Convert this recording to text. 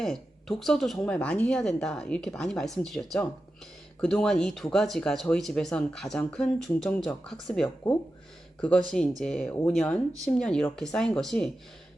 독서도 정말 많이 해야 된다, 이렇게 많이 말씀드렸죠. 그동안 이 두 가지가 저희 집에선 가장 큰 중점적 학습이었고, 그것이 이제 5년, 10년 이렇게 쌓인 것이